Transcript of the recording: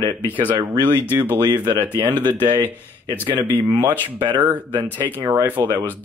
Because I really do believe that at the end of the day, it's going to be much better than taking a rifle that was